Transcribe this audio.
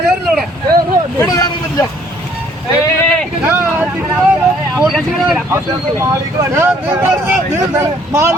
ഇവിടെ കയറാൻ പറ്റില്ല.